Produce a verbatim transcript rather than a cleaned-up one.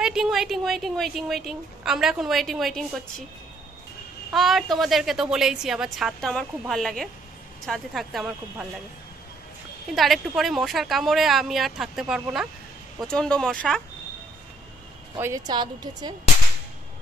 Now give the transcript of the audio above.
Waiting waiting waiting waiting waiting, আমরা এখন waiting waiting করছি। আর তোমাদেরকে তো বলেইছি আমার ছাদটা আমার খুব ভাল লাগে, ছাদে থাকতে আমার খুব ভাল লাগে। কিন্তু আরেকটু পরে মশার কামড়ে আমি আর থাকতে পারবো না, প্রচণ্ড মশা। ওই যে চাঁদ উঠেছে।